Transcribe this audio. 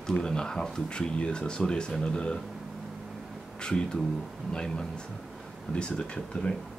2.5 to 3 years. So there's another 3 to 9 months. This is the cataract.